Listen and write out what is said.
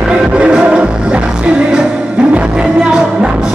Đã chia lìa, nhau.